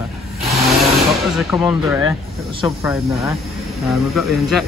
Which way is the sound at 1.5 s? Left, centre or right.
Centre.